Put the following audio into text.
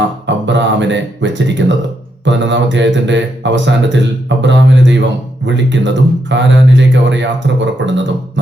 അബ്രാമിനെ വെച്ചിരിക്കുന്നത്. 11-ാം അധ്യായത്തിന്റെ അവസാനത്തിൽ അബ്രാമിനെ ദൈവം വിളിക്കുന്നതും ഹാരാനിലേക്ക് അവർ യാത്ര പുറപ്പെടുന്നതും.